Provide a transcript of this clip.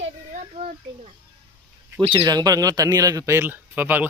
பூச்செடி அங்கே பாருங்களா, தண்ணியெல்லாம் இருக்குது பயிரில். பார்க்கலாம்.